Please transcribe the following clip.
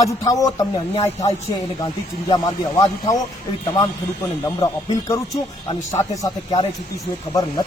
ઉઠાવો, તમને અન્યાય થાય છે એટલે ગાંધી ચિંધ્યા માર્ગે અવાજ ઉઠાવો એવી તમામ ખેડૂતોને નમ્ર અપીલ કરું છું. અને સાથે સાથે ક્યારે છૂટીશું એ ખબર નથી.